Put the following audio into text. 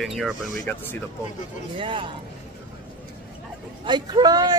In Europe, and we got to see the Pope. Yeah. I cried.